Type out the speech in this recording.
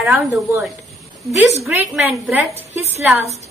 Around the world. This great man breathed his last.